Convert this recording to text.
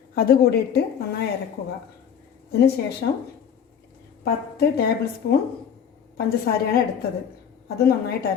അതുകൂടിയിട്ട് നന്നായി അരക്കുക. അതിനുശേഷം 10 table spoon പഞ്ചസാരയാണ് എടുത്തത്. അത് നന്നായിട്ട്.